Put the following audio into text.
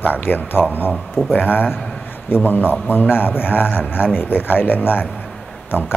ปากเลี้ยงท้องเฮาผู้ไปหาอยู่เมืองนอกเมืองหน้าไปหาหันหานี่ไปขายแรงงาน ต้อง